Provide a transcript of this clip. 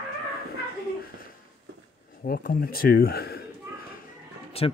Welcome to